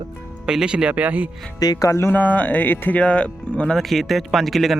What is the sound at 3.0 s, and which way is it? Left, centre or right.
Speech, centre.